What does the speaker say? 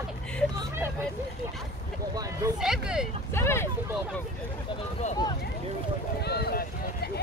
Seven. Seven. Football coach. Seven as well.